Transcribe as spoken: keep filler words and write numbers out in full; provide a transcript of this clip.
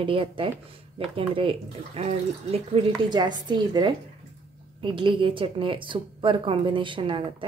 ನಡೆಯುತ್ತೆ. ಯಾಕೆಂದರೆ ಲಿಕ್ವಿಡಿಟಿ ಜಾಸ್ತಿ ಇದ್ದರೆ ಇಡ್ಲಿಗೆ ಚಟ್ನಿ ಸೂಪರ್ ಕಾಂಬಿನೇಷನ್ ಆಗುತ್ತೆ.